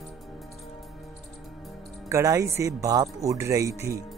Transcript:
कढ़ाई से भाप उड़ रही थी।